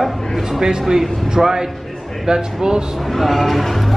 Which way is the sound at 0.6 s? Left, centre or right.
Right.